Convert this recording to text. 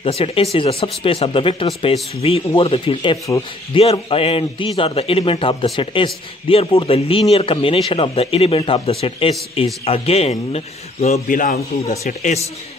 The set S is a subspace of the vector space V over the field F. There, and these are the element of the set S. Therefore, the linear combination of the element of the set S is again belong to the set S.